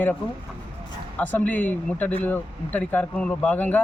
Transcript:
మేరకు అసెంబ్లీ ముట్టడి కార్యక్రమంలో భాగంగా.